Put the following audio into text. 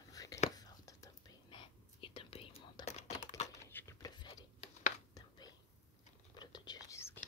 Não ficar em falta também, né? E também montar buquê, que tem gente que prefere também produtinhos de skin.